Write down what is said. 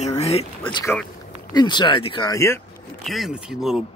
All right, let's go inside the car here. Okay, let's get a little